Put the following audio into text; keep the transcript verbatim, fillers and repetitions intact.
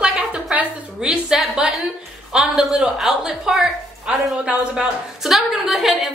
Like I have to press this reset button on the little outlet part. I don't know what that was about. So now we're gonna go ahead and